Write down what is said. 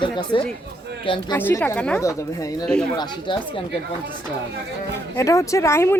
কাছে can can নিলে 80 টাকা না? দেওয়া যাবে। হ্যাঁ, ইনারের কাপড় 80 টাকা, can can 50 টাকা। এটা হচ্ছে রাহিমুনি।